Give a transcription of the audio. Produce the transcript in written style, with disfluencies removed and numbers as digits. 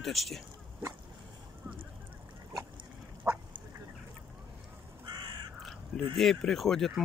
Людей приходит.